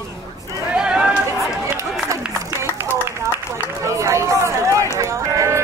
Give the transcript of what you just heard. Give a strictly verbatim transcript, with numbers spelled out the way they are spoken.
It's, it looks like a steak going up like Oh yeah, you see the real.